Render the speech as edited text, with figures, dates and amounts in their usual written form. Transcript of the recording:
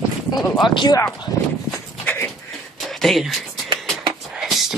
I'm gonna lock you out. Dang it.